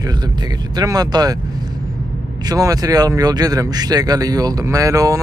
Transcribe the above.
Gözlə bir dəqiqə gedirəm, dayı. Kilometr yarım yol gedirəm, 3 dəqiqəlik yoldur. Mən elə onun.